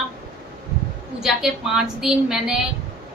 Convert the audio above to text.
पूजा के 5 दिन मैंने।